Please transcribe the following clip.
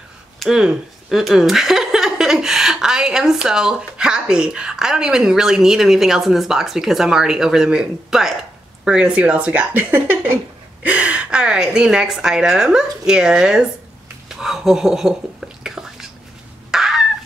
I am so happy. I don't even really need anything else in this box because I'm already over the moon, but we're gonna see what else we got. All right, the next item is, oh my gosh.